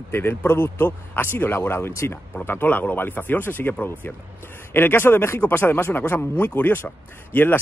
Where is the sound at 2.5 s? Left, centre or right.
Left.